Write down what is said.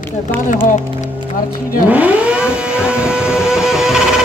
Bunny Hop, Marcinie.